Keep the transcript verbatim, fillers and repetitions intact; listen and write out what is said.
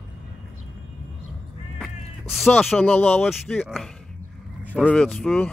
Саша на лавочке. Приветствую.